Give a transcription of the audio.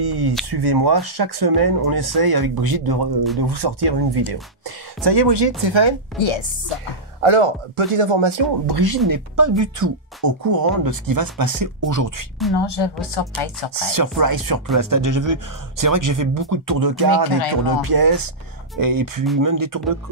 Suivez-moi, chaque semaine, on essaye avec Brigitte de vous sortir une vidéo. Ça y est Brigitte, c'est fait? Yes. Alors, petite information, Brigitte n'est pas du tout au courant de ce qui va se passer aujourd'hui. Non, j'avoue, surprise, surprise. Surprise, surprise. T'as déjà vu? C'est vrai que j'ai fait beaucoup de tours de cartes, des tours de pièces, et puis même des tours de